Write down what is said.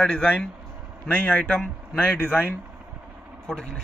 Design, नई item, नए design, photo खींच।